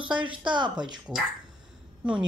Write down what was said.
Кусаешь тапочку. Ну, не.